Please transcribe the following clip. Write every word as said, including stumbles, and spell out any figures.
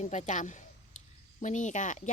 เป็นประจำ มื้อนี้ก็